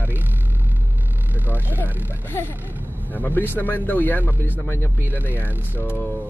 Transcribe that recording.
Precautionary ba? Mabilis naman daw yan. Mabilis naman yung pila na yan. So,